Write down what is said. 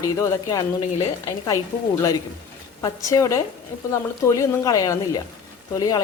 ഇതൊക്കെ ആണെന്നുണ്ടെങ്കിൽ അതിന് കയ്പ്പ് കൂടുതലായിരിക്കും. പച്ചയോടെ ഇപ്പോൾ നമ്മൾ തൊലിയൊന്നും കളയണമെന്നില്ല. തൊലി.